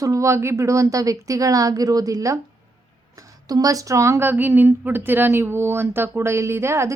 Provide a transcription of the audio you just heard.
ಸುಲಭವಾಗಿ ಬಿಡುವಂಥ ವ್ಯಕ್ತಿಗಳಾಗಿರೋದಿಲ್ಲ. ತುಂಬ ಸ್ಟ್ರಾಂಗಾಗಿ ನಿಂತ್ಬಿಡ್ತೀರ ನೀವು ಅಂತ ಕೂಡ ಇಲ್ಲಿದೆ. ಅದಕ್ಕೆ.